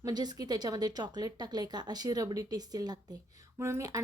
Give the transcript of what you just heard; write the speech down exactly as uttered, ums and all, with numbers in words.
म्हणजेच की त्याच्यामध्ये चॉकलेट टाकलं आहे का, अशी रबडी टेस्टी लागते. म्हणून मी.